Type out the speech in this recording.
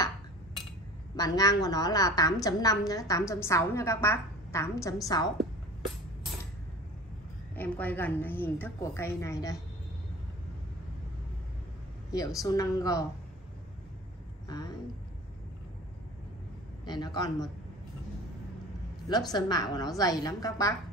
Bản ngang của nó là 8.5 nhé, 8.6 nha các bác, 8.6. Em quay gần hình thức của cây này đây. Hiệu Sunango. Đấy. Đây nó còn một lớp sơn mạ của nó dày lắm các bác.